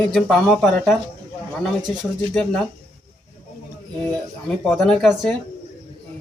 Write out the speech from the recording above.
একজন pump operator, আমার নাম হচ্ছে সুরজিৎ দেবনাথ। আমি প্রধানের কাছে।